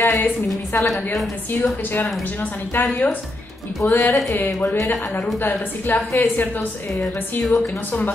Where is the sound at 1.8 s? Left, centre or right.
Left.